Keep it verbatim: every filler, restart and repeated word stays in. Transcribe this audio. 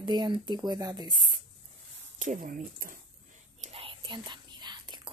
De antigüedades. Qué bonito. Y la gente anda mirando.